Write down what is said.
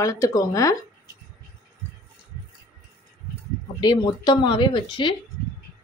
வளர்த்துக்கோங்க. அப்படியே மொத்தமாகவே வச்சு.